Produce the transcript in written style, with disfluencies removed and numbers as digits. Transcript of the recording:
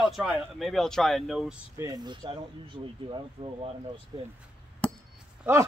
Maybe I'll try a no spin, which I don't usually do. I don't throw a lot of no spin. Oh!